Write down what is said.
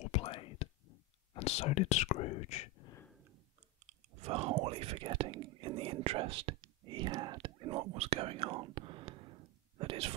Played, and so did Scrooge, for wholly forgetting in the interest he had in what was going on that his